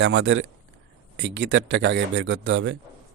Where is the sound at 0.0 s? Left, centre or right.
Right.